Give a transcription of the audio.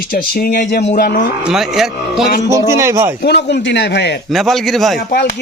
শিং এই যে মুরানো, মানে এর কোনো কিছু কমতি নাই ভাই, কোনো কমতি নাই ভাই এর। নেপাল গির ভাই। নেপাল।